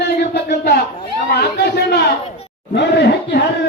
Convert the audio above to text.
ಆಗಿರ್ತಕ್ಕಂಥ ನಮ್ಮ ಆಕಾಶಣ್ಣ ನೋಡ್ರಿ, ಹಕ್ಕಿ ಹಾರಿದ.